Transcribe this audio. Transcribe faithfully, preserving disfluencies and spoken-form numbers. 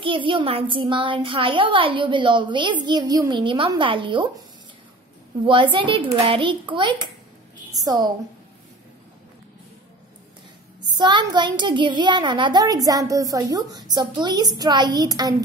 Give you maxima and higher value will always give you minimum value. Wasn't it very quick? So, so I'm going to give you an another example for you. So please try it and